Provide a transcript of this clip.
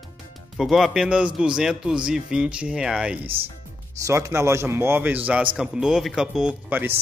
Fogão apenas R$ 220. Só que na loja Móveis Usados Campo Novo e Campo Novo Aparecida.